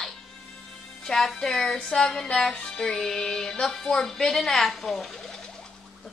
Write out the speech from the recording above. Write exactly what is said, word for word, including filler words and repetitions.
Chapter seven dash three, The Forbidden Apple. The